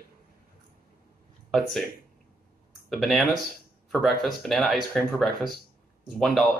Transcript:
Let's see. The bananas for breakfast, banana ice cream for breakfast is $1.